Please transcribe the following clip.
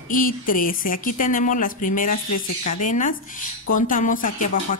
Y 13. Aquí tenemos las primeras 13 cadenas. Contamos aquí abajo.